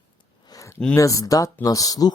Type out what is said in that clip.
Не здатна слухати.